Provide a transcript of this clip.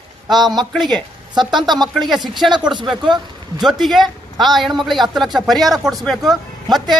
ಮಕ್ಕಳಿಗೆ, ಸತ್ತಂತ ಮಕ್ಕಳಿಗೆ ಶಿಕ್ಷಣ ಕೊಡಿಸ್ಬೇಕು. ಜೊತೆಗೆ ಆ ಹೆಣ್ಮಕ್ಳಿಗೆ 10 ಲಕ್ಷ ಪರಿಹಾರ ಕೊಡಿಸ್ಬೇಕು. ಮತ್ತೆ.